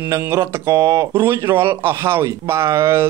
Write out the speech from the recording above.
និងរដ្ឋកររួចរាល់អស់ហើយ។ បើ